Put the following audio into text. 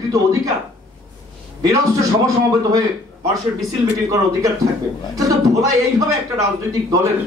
অধিকার, নিরস্ত্র সভা সমবেত হয়ে মানুষের মিছিল মিটিং করার অধিকার থাকবে। তাহলে ভোলায় এইভাবে একটা রাজনৈতিক দলের।